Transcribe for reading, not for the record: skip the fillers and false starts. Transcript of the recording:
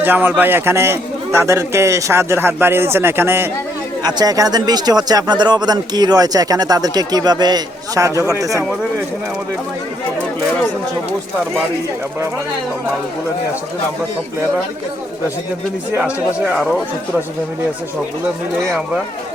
জামাল ভাই এখানে তাদেরকে সাহায্যের হাত বাড়িয়ে দিচ্ছেন এখানে। আচ্ছা, এখানে দেন বৃষ্টি হচ্ছে, আপনাদের অবদান কি রয়েছে এখানে, তাদেরকে কিভাবে সাহায্য করতেছেন? আমাদের এখানে আমাদের ফুটবল প্লেয়ার আছেন সবুজ, তার বাড়ি আমরা মানে মালগুলো নিয়ে আসছেন। আমরা সব প্লেয়াররা সিদ্ধান্ত নিচ্ছি, আশেপাশে আরও 70-80 ফ্যামিলি আছে, সবগুলো মিলে আমরা।